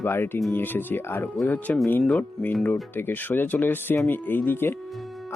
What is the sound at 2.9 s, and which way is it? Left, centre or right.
Speech, left.